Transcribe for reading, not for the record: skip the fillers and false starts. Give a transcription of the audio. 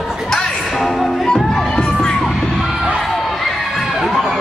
Hey!